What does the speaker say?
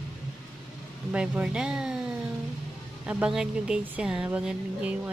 Bye for now. Abangan nyo guys ha. Abangan nyo yung